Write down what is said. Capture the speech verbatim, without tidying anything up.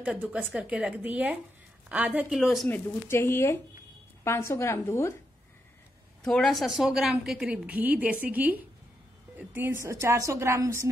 कद्दूकस करके रख दी है। आधा किलो इसमें दूध चाहिए, पाँच सौ ग्राम दूध, थोड़ा सा सौ ग्राम के करीब घी, देसी घी, तीन सौ चार सौ ग्राम इसमें।